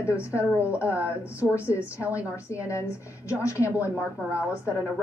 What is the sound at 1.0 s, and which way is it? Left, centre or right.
A woman's voice, left.